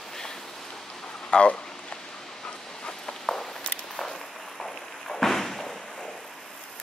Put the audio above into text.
Out.